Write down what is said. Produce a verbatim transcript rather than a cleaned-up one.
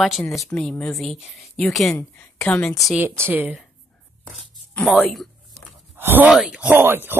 Watching this me movie, you can come and see it too. My hi hi.